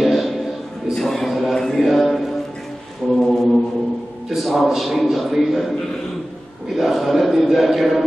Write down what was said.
في صفحة 329 تقريبا، وإذا خانتني الذاكرة.